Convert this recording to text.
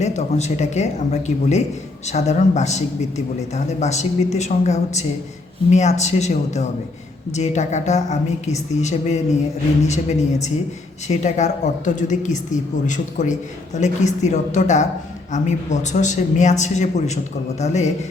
তখন সেটাকে আমরা কি বলি? সাধারণ বার্ষিক বৃত্তি বলি। তাহলে বার্ষিক বৃত্তির সংজ্ঞা হচ্ছে মেয়াদ শেষে হতে হবে। যে টাকাটা আমি কিস্তি হিসেবে নিয়ে, ঋণ হিসেবে নিয়েছি, সেই টাকার অর্থ যদি কিস্তি পরিশোধ করি, তাহলে কিস্তির অর্থটা আমি বছর মেয়াদ শেষে পরিশোধ করব। তাহলে